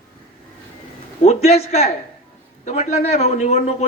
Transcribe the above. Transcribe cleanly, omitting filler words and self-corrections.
उद्देश काय? तर म्हटलं नाही भाऊ, निवडणूक.